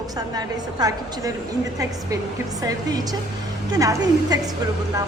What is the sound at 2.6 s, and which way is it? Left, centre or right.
A woman's voice, centre.